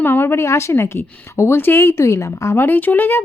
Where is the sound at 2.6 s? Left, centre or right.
Left.